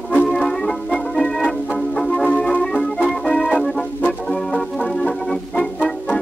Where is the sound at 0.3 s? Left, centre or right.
Centre.